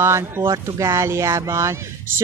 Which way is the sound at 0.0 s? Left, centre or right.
Right.